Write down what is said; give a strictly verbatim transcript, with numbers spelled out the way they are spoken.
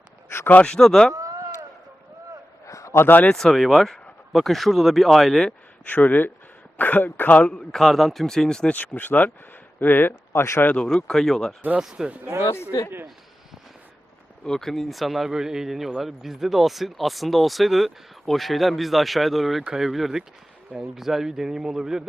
Şu karşıda da Adalet Sarayı var. Bakın, şurada da bir aile şöyle ka- kar, kardan tümseyin üstüne çıkmışlar ve aşağıya doğru kayıyorlar. Здравствуйте. Здравствуйте. Bakın, insanlar böyle eğleniyorlar. Bizde de olsa- aslında olsaydı o şeyden biz de aşağıya doğru böyle kayabilirdik. Yani güzel bir deneyim olabilirdi.